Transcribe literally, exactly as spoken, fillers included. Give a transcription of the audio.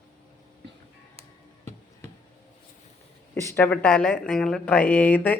ഇഷ്ടപ്പെട്ടാൽ നിങ്ങൾ ട്രൈ ചെയ്ത്.